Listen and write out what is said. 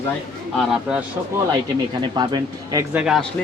যায়। আর আপনারা সকল আইটেম এখানে পাবেন এক জায়গায় আসলে।